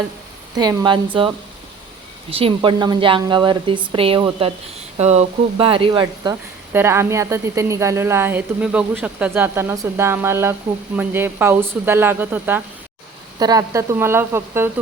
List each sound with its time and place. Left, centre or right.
0.5 s speech: centre
2.3 s a woman's voice: right